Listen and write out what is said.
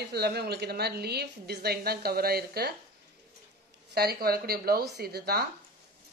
ஃபுல்லாமே உங்களுக்கு இந்த மாதிரி லீஃப் டிசைன் தான் கவர் ஆயிருக்கு. சாரிக்கு வரக்கூடிய பிளவுஸ் இதுதான்.